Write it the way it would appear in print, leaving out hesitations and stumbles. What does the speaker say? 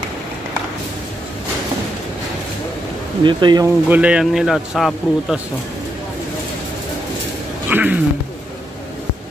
Dito yung gulayan nila at saka prutas, oh.